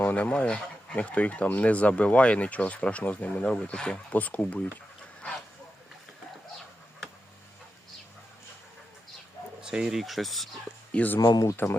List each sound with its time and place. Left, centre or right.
0.0 s speech: left
4.1 s speech: left
9.6 s a sound: centre
10.0 s speech: centre
10.9 s speech: left
11.2 s speech: left
11.5 s speech: left